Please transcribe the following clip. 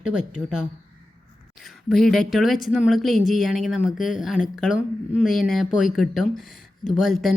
പറ്റും കേട്ടോ. അപ്പോൾ ഈ ഡെറ്റോൾ വെച്ച് നമ്മൾ ക്ലീൻ ചെയ്യുകയാണെങ്കിൽ നമുക്ക് അണുക്കളും പിന്നെ പോയി കിട്ടും. അതുപോലെ തന്നെ.